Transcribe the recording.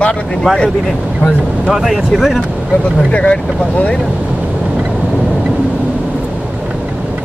बाटो दिने। हजुर। त यहाँ छिर्दैन। दुईटा गाडी त पास हुँदैन।